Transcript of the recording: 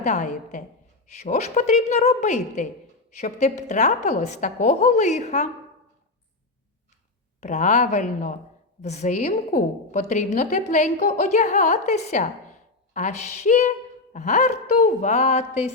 Гадаєте, що ж потрібно робити, щоб не трапилось такого лиха? Правильно, взимку потрібно тепленько одягатися, а ще гартуватися.